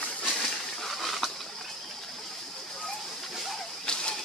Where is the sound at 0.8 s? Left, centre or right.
Centre.